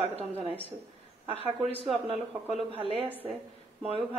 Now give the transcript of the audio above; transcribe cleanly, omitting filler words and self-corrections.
স্বাগতম জনাইছোঁ। আশা কৰিছোঁ আপোনালোক সকলো ভালেই আছে। ময়ো।